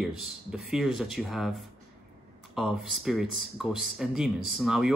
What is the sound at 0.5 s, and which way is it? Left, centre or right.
Speech, centre.